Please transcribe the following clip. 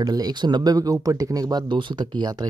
190 के ऊपर टिकने के बाद 200 तक की यात्रा।